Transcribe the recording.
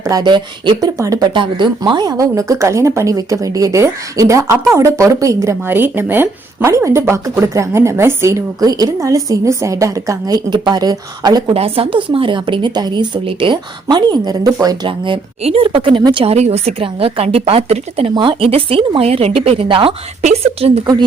படாத, எப்படி பாடுபட்டாவது மாயாவை உனக்கு கல்யாணம் பண்ணி வைக்க வேண்டியது இந்த அப்பாவோட பொறுப்புங்கிற மாதிரி நம்ம மணி வந்து வாக்கு கொடுக்குறாங்க நம்ம சீனுவுக்கு. இருந்தாலும் சீனு சேடா இருக்காங்க. இங்க பாரு, அழக்கூடா, சந்தோஷமா இரு அப்படின்னு தைரியம் சொல்லிட்டு மணி அங்க இருந்து போயிடுறாங்க. இன்னொரு பக்கம் நம்ம சாரு யோசிக்கிறாங்க, கண்டிப்பா திருட்டுத்தனமா இந்த சீனு மாயா ரெண்டு பேரும் தான் பேசிட்டு இருந்து கொண்டு.